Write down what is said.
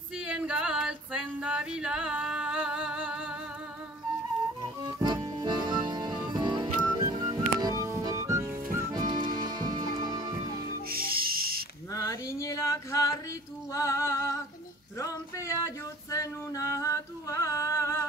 Zien galtzen dabila. Marinelak harrituak, trompea jotzen unatuak.